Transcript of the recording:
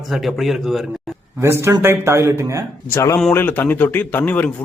சட்டி அப்படியே இருக்குது பாருங்க. Western type டாய்லெட்டுங்க. ஜல மூலையில தண்ணி தொட்டி, தண்ணி வரும்.